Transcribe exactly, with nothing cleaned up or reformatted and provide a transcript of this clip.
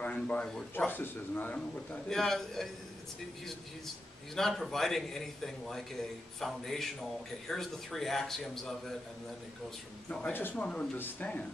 By what justice is, and I don't know what that is. Yeah, uh, it's, it- he's, he's, he's not providing anything like a foundational, okay, here's the three axioms of it, and then it goes from there. No, I just want to understand.